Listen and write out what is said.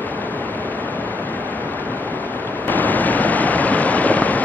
(no speech)